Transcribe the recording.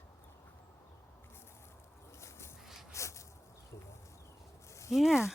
Yeah.